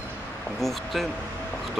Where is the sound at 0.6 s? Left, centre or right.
Centre.